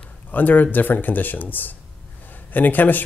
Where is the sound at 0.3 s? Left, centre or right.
Left.